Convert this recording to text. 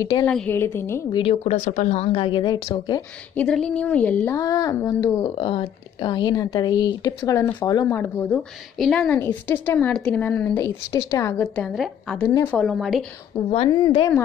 ಡೀಟೇಲಾಗಿ ಹೇಳಿದ್ದೀನಿ. ವಿಡಿಯೋ ಕೂಡ ಸ್ವಲ್ಪ ಲಾಂಗ್ ಆಗಿದೆ, it's okay. ಇದರಲ್ಲಿ ನೀವು ಎಲ್ಲ ಒಂದು ಏನಂತಾರೆ ಈ ಟಿಪ್ಸ್ಗಳನ್ನು ಫಾಲೋ ಮಾಡ್ಬೋದು. ಇಲ್ಲ ನಾನು ಇಷ್ಟಿಷ್ಟೇ ಮಾಡ್ತೀನಿ ಮ್ಯಾಮ್, ನನ್ನಿಂದ ಇಷ್ಟಿಷ್ಟೇ ಆಗುತ್ತೆ ಅಂದರೆ ಅದನ್ನೇ ಫಾಲೋ ಮಾಡಿ. ಒಂದೇ.